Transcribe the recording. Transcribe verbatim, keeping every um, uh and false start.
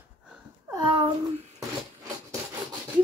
Um.